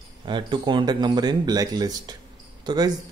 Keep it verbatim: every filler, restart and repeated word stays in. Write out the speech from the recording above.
Add to contact number in black list. तो guys.